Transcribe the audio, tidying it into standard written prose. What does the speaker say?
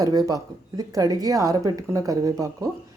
కరివేపాకు, ఇది కడిగి ఆరబెట్టుకున్న కరివేపాకు.